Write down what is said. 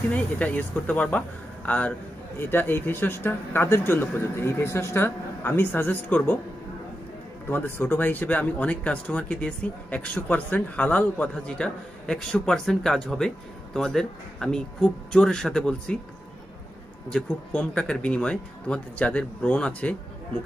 নেই, এটা ইউজ করতে পারবা। আর এটা এই ফেস ওয়াশটা কাদের জন্য প্রযোজ্য? এই ফেস ওয়াশটা আমি সাজেস্ট করব তোমাদের ছোটো ভাই হিসেবে। আমি অনেক কাস্টমারকে দিয়েছি, 100% হালাল কথা, যেটা 100% কাজ হবে তোমাদের। আমি খুব জোরের সাথে বলছি যে খুব কম টাকার বিনিময়ে তোমাদের যাদের ব্রণ আছে।